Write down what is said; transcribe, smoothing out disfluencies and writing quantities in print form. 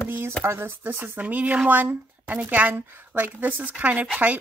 These are this is the medium one. And again, like this is kind of tight.